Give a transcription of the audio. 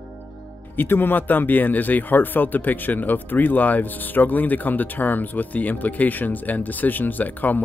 Y Tu Mamá También is a heartfelt depiction of three lives struggling to come to terms with the implications and decisions that come